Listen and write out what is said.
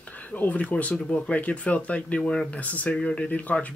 over the course of the book. Like, it felt like they were unnecessary or they didn't contribute.